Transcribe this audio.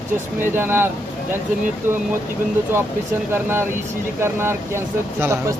चष्मे देणार, त्यांचं मोतीबिंदूचं ऑपरेशन करणार, ECG करणार, कॅन्सरची तपासणी.